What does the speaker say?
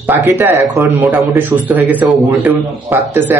পাখিটা এখন মোটামুটি সুস্থ হয়ে গেছে, ও উল্টেও পারতেছে।